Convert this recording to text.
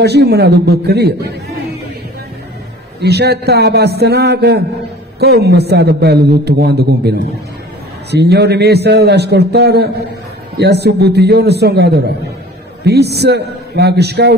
Facimmo n'ato buccheriello. Dicette 'a pastenaca: comme state bello tutto quanto cumbinato. Signori miei, state ad ascoltare, io a stu buttiglione stongo adorato. P'isso vaco scauzo.